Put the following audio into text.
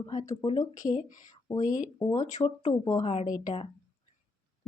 ভাত উপলক্ষে ও ছোট্ট উপহার এটা।